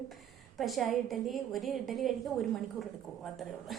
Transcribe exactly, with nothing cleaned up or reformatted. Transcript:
പക്ഷേ ആ ഇഡ്ഡലി, ഒരു ഇഡ്ഡലി കഴിക്കാൻ ഒരു മണിക്കൂർ എടുക്കും, അത്രയേ ഉള്ളൂ.